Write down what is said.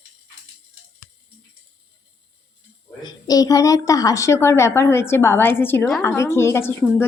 এইখানে একটা হাস্যকর ব্যাপার হয়েছে, বাবা এসেছিল, আগে খেয়ে গেছে, সুন্দর।